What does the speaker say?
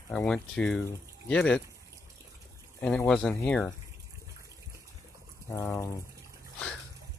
I went to get it, and it wasn't here.